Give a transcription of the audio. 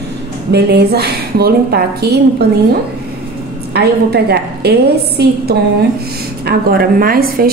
Beleza? Vou limpar aqui no paninho. Aí eu vou pegar esse tom agora mais fechado.